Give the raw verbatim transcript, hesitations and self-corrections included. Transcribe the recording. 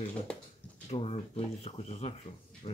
Должен появиться какой-то знак, что.